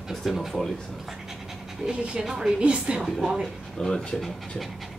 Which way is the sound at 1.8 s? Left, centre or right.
Right.